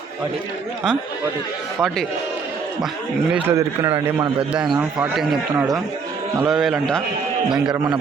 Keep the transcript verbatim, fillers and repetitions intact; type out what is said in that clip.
Forty. బా, ఇంగ్లీష్లో తిరుక్కున్నాడు అండి మన పెద్ద ఆయన. ఫార్టీ అని చెప్తున్నాడు, నలభై వేలు అంట. భయంకరమైన.